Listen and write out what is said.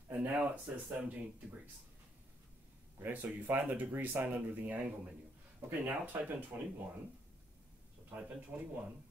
And now it says 17 degrees. Okay, so you find the degree sign under the angle menu. Okay, now type in 21. So type in 21.